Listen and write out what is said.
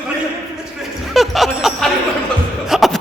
다리를 밟았어요.